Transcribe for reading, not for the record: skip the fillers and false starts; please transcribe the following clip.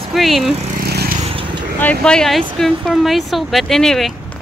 Cream. I buy ice cream for myself. But anyway.